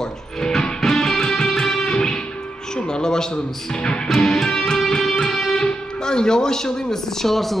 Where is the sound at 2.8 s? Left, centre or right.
Left.